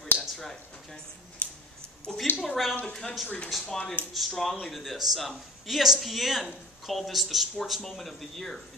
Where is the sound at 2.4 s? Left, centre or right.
Centre.